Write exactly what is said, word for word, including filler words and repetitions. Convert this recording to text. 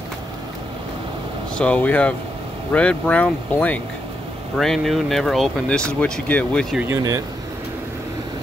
So we have red, brown, blank, brand new, never opened. This is what you get with your unit.